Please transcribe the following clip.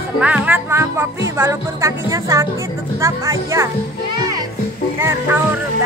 Semangat Mama Popi, walaupun kakinya sakit tetap aja. Yes. Can our.